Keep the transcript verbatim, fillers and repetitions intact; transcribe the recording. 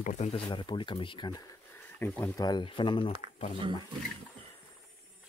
Importantes de la República Mexicana en cuanto al fenómeno paranormal.